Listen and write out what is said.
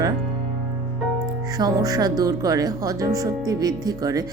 সমস্যা দূর করে, হজম শক্তি বৃদ্ধি করে।